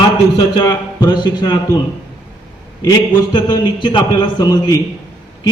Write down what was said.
7 दिवसाच्या प्रशिक्षणातून एक गोष्ट तर निश्चित आपल्याला समजली.